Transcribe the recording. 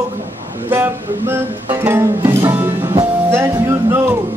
Peppermint candy, then you know.